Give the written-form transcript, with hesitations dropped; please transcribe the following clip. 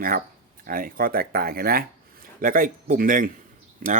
นะครับอันนี้ข้อแตกต่างเห็นไหม แล้วก็อีกปุ่มหนึ่งนะ